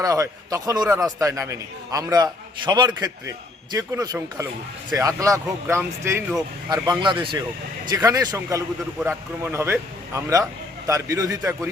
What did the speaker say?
হয় তখন ওরা রাস্তায় নামেনি। আমরা সবার ক্ষেত্রে যে কোনো সংখ্যালঘু, সে আকলাক হোক, গ্রাম স্টেইন হোক আর বাংলাদেশে হোক, যেখানে সংখ্যালঘুদের উপর আক্রমণ হবে আমরা তার বিরোধিতা করি।